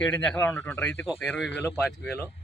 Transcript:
7-8 ఎకరాలు ఉన్నటువంటి రైతుకు ఒక 20,000 25,000.